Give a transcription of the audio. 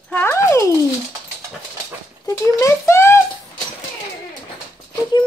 Hi! Did you miss us? Did you